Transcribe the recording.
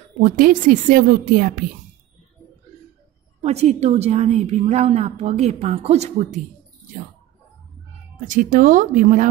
પોતે શિષ્યવૃત્તિ આપી. પછી તો જાણે ભીમરાવના પગે પાંખો જ ફૂટી. જો, પછી તો ભીમરાવ.